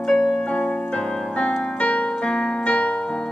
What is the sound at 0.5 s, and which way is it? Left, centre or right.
Piano, left.